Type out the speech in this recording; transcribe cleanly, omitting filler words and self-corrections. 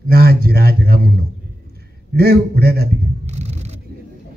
Na njĩra njega mũno. Rĩu ũrenda ndige.